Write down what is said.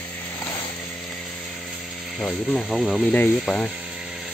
Rồi dính hổ ngựa mini các bạn ơi.